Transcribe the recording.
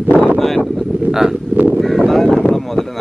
നീർനായ. നമ്മളെ മുതൽ.